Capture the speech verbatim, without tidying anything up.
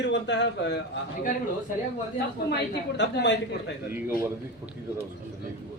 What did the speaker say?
ಇರುವಂತಹ ಆ, ಅಧಿಕಾರಿಗಳು ಸರಿಯಾಗಿ ವರದಿ ತಪ್ಪು ಮಾಹಿತಿ. ತಪ್ಪು ಮಾಹಿತಿ ಕೊಡ್ತಾ ಇದ್ದಾರೆ. ಈಗ ವರದಿ ಕೊಟ್ಟಿದ್ದಾರೆ ಅವರು ಸರಿಯಾಗಿ.